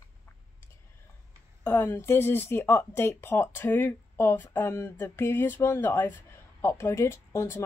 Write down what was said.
This is the update part 2 of the previous one that I've uploaded onto my